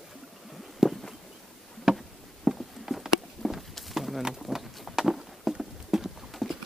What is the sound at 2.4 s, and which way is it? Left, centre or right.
Clip-clop, centre.